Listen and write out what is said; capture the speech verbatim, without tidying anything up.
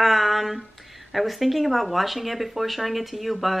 Um, I was thinking about washing it before showing it to you, but